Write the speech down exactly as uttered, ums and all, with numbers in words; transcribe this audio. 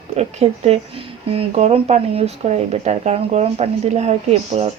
ক্ষেত্রে গরম পানি ইউজ করাই বেটার, কারণ গরম পানি দিলে হয় কি পোলাওটা।